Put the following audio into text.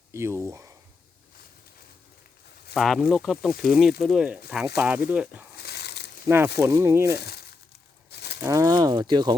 อยู่ ป่ามันรกครับต้องถือมีดมาด้วย ถางป่าไปด้วย หน้าฝนอย่างนี้เนี่ย อ้าวเจอของ